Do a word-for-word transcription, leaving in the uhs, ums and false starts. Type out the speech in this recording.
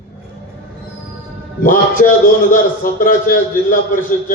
मागच्या दोन हजार सतराच्या जिल्हा परिषदच्या.